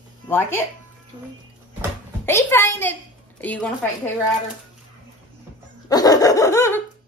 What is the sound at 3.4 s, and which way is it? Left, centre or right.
Speech, centre.